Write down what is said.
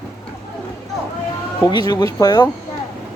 고기 주고 싶어요? 네.